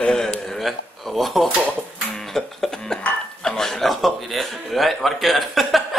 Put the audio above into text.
เออเห็นไหมโอ้โห อร่อยไหมล่ะทีนี้ เห็นไหมวันเกิด